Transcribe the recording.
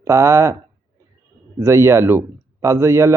তাজাইয়ালু, তাজাইয়ালু।